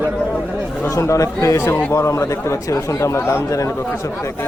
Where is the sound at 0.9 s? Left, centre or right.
Left.